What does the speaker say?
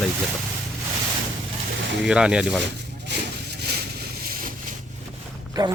आता. ही राणी आली मला.